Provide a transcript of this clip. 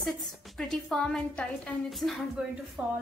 It's pretty firm and tight and it's not going to fall.